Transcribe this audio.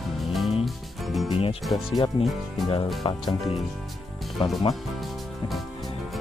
Ini belimbingnya sudah siap nih, tinggal pajang di depan rumah.